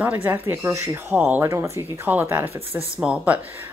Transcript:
Not exactly a grocery haul. I don't know if you could call it that if it's this small, but